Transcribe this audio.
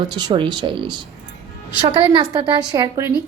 হচ্ছে সরিষা ইলিশ। সকালের নাস্তাটা শেয়ার করিনি।